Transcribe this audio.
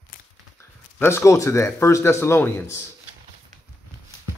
Let's go to that. 1 Thessalonians.